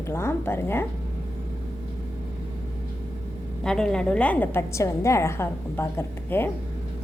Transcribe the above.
பாருங்கள், நடுவில் நடுவில் அந்த பச்சை வந்து அழகாக இருக்கும் பார்க்குறதுக்கு.